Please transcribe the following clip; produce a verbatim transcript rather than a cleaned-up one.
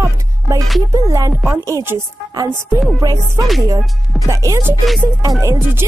By people land on edges and screen breaks from there. The L G Q six and L G G.